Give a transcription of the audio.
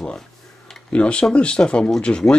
You know, some of the stuff I'm just winging.